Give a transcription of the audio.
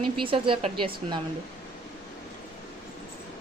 పీసెస్గా కట్ చేసుకుందామండి.